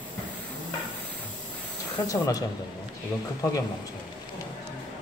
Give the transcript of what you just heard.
차근차근 하셔야 합니다. 이건 급하게 하면 망쳐요.